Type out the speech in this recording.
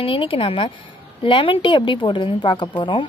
இன்றைக்கி நம்ம lemon tea எப்படி போடுறதுன்னு பார்க்க போகிறோம்.